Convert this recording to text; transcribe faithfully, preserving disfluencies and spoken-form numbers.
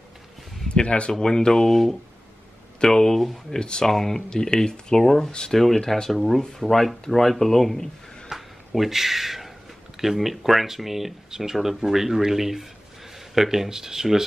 It has a window, though it's on the eighth floor. Still, it has a roof right, right below me, which give me grants me some sort of re relief against suicide.